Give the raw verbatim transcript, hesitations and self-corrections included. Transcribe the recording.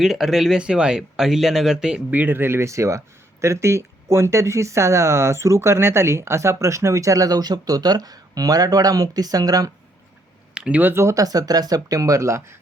Beed railway सेवा आहे, अहिल्यानगर ते बीड रेल्वे सेवा, तर ती कोणत्या दिवशी सा सुरू करण्यात आली असा प्रश्न विचारला जाऊ शकतो. तर मराठवाडा मुक्तीसंग्राम दिवस जो होता सतरा सप्टेंबरला.